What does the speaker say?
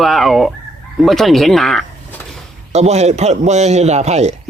ว่าเอาบ่ทันเห็นหน้า เออ บ่เห็นหน้าไพ่